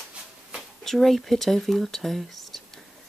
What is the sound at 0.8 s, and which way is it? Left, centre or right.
Speech, centre.